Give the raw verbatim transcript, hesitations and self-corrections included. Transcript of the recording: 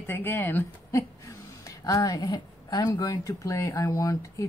Again. I, I'm going to play I Want It.